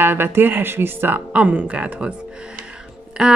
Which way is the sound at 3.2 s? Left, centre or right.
Centre.